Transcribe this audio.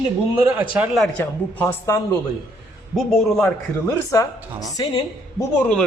Şimdi bunları açarlarken bu pastan dolayı bu borular kırılırsa senin bu boruları